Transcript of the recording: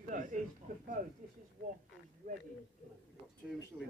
That is proposed. This is what is ready. You've got two cylinders.